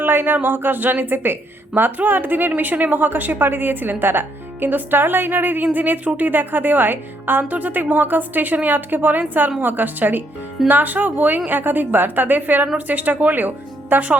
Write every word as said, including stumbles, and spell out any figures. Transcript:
Liner মহাকাশ যানে চেপে মাত্র আট দিনের মিশনে মহাকাশে পাড়ি দিয়েছিলেন তারা। কিন্তু স্টারলাইনারের ইঞ্জিনে ত্রুটি দেখা দেওয়ায় আন্তর্জাতিক মহাকাশ স্টেশনে আটকে পড়েন চার মহাকাশচারী। নাসা ও বোয়িং একাধিকবার তাদের ফেরানোর চেষ্টা করলেও তা।